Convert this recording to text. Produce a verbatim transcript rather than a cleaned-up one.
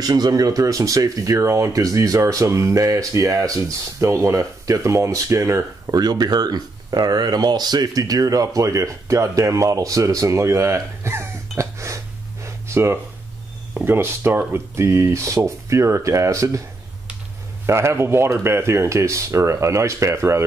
I'm going to throw some safety gear on because these are some nasty acids. Don't want to get them on the skin or, or you'll be hurting. All right, I'm all safety geared up like a goddamn model citizen. Look at that. So I'm going to start with the sulfuric acid. Now I have a water bath here in case, or an ice bath rather.